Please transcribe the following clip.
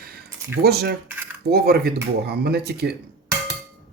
Боже, повар від Бога. Мене тільки.